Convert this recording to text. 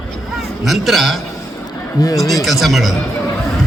ನಂತರ ಮುಂದಿನ ಕೆಲಸ ಮಾಡೋದು.